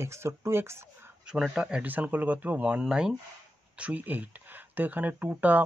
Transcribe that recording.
X, তো 2x সমান একটা অ্যাডিশন করলে কত হবে? 1938। তো এখানে টুটা।